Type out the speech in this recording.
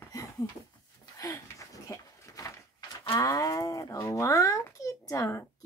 Okay. I the wonky donkey.